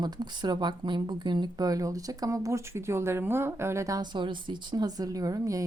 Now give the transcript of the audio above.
Kusura bakmayın, bugünlük böyle olacak ama burç videolarımı öğleden sonrası için hazırlıyorum.